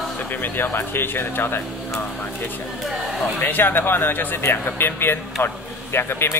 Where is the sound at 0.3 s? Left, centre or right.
Left.